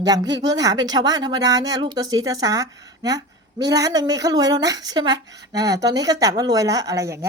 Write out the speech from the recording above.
อย่างที่พื้นฐานเป็นชาวบ้านธรรมดาเนี่ยลูกตาสีตาสานะมีล้านหนึ่งนี่เขารวยแล้วนะใช่ไหมตอนนี้ก็จัดว่ารวยแล้วอะไรอย่างเงี้ย